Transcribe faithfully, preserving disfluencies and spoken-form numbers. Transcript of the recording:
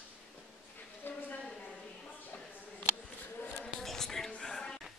Full speed.